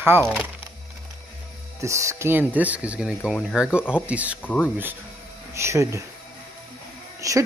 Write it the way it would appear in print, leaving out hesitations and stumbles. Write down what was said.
How the ScanDisk is going to go in here. I hope these screws should